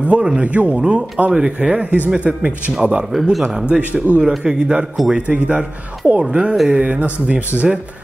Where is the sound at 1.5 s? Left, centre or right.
Right.